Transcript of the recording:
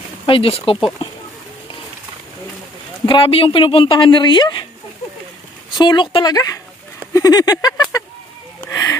Ay, Diyos ko po. Grabe yung pinupuntahan ni Ria. Sulok talaga.